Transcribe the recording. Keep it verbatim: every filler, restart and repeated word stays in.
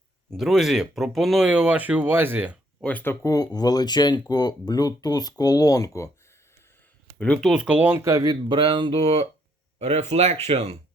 Друзі, пропоную вашій увазі ось таку величеньку Bluetooth колонку. Bluetooth колонка від бренду Reflection.